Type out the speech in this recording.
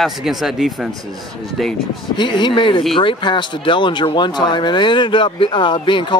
Pass against that defense is dangerous. He made a great pass to Dellinger one time, and it ended up being called.